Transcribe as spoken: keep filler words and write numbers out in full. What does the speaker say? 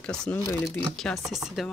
Markasının böyle büyük kasesi de var.